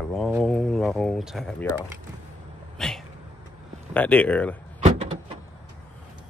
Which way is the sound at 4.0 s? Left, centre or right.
Centre.